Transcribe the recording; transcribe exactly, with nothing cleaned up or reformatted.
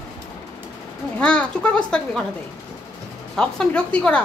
হ্যাঁ, চুপ করে বসে থাকবি ওখানেতেই, সবসময় বিরক্তি করা।